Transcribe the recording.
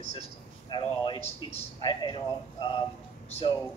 System at all. So.